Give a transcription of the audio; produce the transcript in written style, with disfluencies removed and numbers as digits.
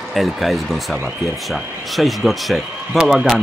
LKS Gąsawa pierwsza 6-3. Bałagan.